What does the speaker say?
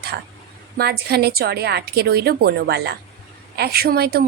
মাঝখানে চরে আটকে রইল বনবালা। একসময় তো।